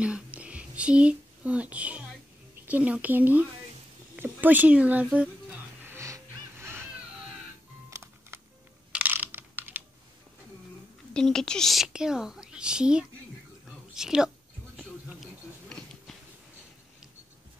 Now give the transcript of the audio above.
No. See? Watch. You get no candy. Pushing the lever. Then you get your Skittle. See? Skittle.